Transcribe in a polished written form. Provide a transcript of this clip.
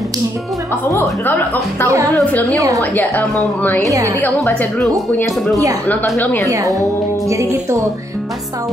Bukunya itu memang Oh, kamu tahu dulu filmnya mau main, jadi kamu baca dulu bukunya sebelum nonton filmnya. Iya. Oh. Jadi gitu. Pas tahu.